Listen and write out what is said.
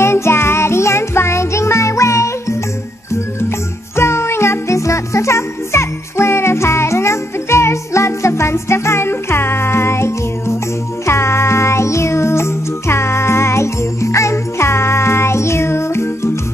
And Daddy, I'm finding my way. Growing up is not so tough, except when I've had enough. But there's lots of fun stuff. I'm Caillou, Caillou, Caillou. I'm Caillou.